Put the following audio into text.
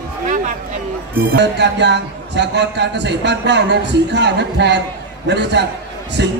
ดูเดินการยางสหกรณ์การเกษตรบ้านว่าวโรงสีข้าวนพพรบริษัทสิงห์